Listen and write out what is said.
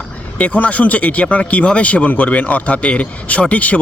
এখন আসুন যে এটি আপনারা কিভাবে সেবন করবেন, অর্থাৎ এর সঠিক সেবন।